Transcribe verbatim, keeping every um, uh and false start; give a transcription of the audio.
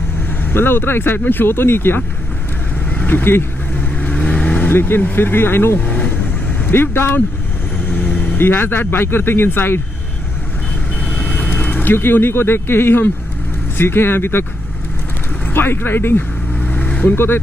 मतलब उतना excitement show तो नहीं किया क्योंकि, लेकिन फिर भी I know deep down he has that biker thing inside, क्योंकि उन्हीं को देख के ही हम सीखे हैं अभी तक बाइक राइडिंग। उनको तो।